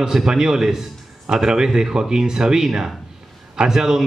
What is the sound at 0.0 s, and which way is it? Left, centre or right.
A man's voice, centre.